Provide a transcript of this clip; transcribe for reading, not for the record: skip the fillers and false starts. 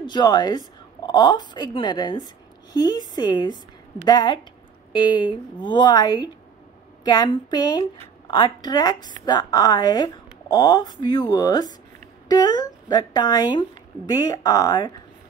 Joys of Ignorance, he says that a wide campaign attracts the eye of viewers till the time they are